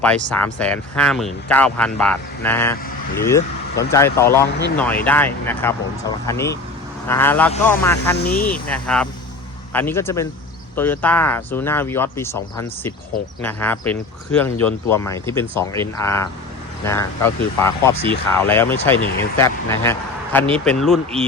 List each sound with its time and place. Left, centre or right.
0.0 s speech: centre
8.2 s speech: left
8.6 s speech: centre
17.9 s speech: centre
18.3 s speech: centre